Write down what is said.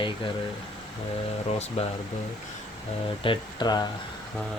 Tiger, rose barb, tetra.